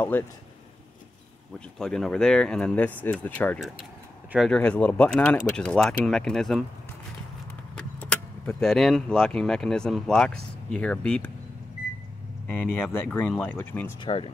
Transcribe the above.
Outlet, which is plugged in over there, and then this is the charger. The charger has a little button on it, which is a locking mechanism. You put that in, locking mechanism locks, you hear a beep, and you have that green light, which means charging.